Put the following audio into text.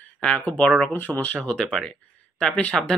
খুব বড় রকম সমস্যা হতে পারে। তা আপনি সাবধানে।